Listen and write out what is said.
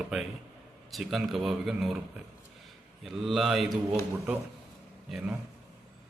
ರೂಪಾಯಿ, ಚಿಕನ್ ಕಬಾಬಿಗೆ 100 ರೂಪಾಯಿ. ಎಲ್ಲ ಇದು ಹೋಗ್ಬಿಟ್ಟು ಏನು.